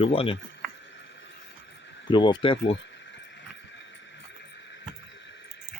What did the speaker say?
Клювання. Клював тепло.